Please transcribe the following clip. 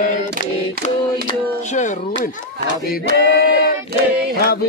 Birthday to you. Sherwin. Happy birthday, happy.